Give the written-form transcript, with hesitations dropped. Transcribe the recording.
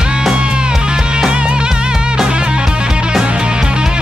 (no speech)